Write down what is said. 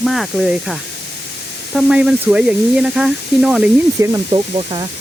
มากๆเลยค่ะ ทำไมมันสวยอย่างนี้นะคะ พี่น้องได้ยินเสียงน้ำตกบ่คะ?